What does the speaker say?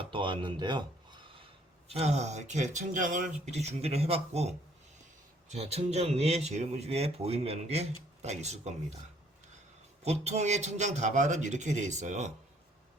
갔다 왔는데요. 자, 이렇게 천장을 미리 준비를 해봤고, 자, 천장 위에 제일 위에 보이는 게 딱 있을 겁니다. 보통의 천장 다발은 이렇게 돼 있어요.